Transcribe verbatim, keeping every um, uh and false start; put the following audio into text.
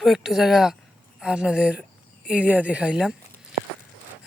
একটু জায়গা আপনাদের এরিয়া দেখাইলাম।